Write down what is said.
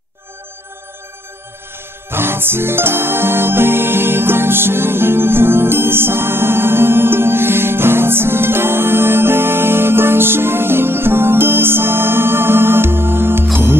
大慈大悲观世音菩萨，大慈大悲观世音菩萨。